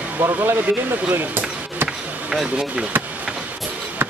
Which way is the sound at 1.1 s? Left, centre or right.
Right.